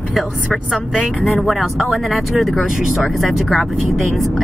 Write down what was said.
Pills for something. And then what else? Oh, and then I have to go to the grocery store because I have to grab a few things.